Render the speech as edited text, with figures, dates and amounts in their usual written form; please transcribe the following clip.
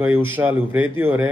Ga je u šali uvredio,